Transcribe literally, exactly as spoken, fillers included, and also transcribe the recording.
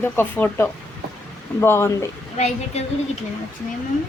ఇది ఒక ఫోటో బాగుంది. వైజాగ్ కూడా ఇట్లనే వచ్చినాయి మమ్మీ.